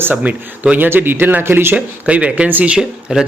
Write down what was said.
Submit. તો અહીંયા જે ડિટેલ નાખેલી છે, કઈ વેકેન્સી છે.